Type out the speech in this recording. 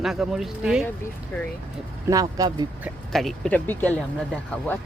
নাগামরিচ দিয়ে Naga beef curry. Naga beef curry, এটা বিকেলে আমরা দেখাবো।